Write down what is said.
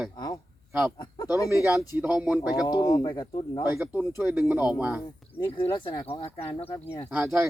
เอา ครับต้องมีการฉีดฮอร์โมนไปกระตุ้น อ๋อไปกระตุ้นเนาะ ไปกระตุ้นช่วยดึงมันออกมา นี่คือลักษณะของอาการเนาะครับเฮีย ใช่